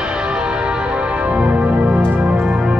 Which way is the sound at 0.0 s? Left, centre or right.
Right.